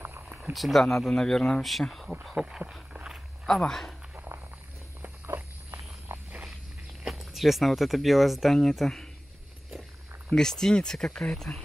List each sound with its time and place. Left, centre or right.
0.0 s a sound: right
0.4 s speech: centre
2.9 s walk: centre
3.4 s speech: centre
4.1 s walk: right
7.1 s speech: centre
10.3 s speech: centre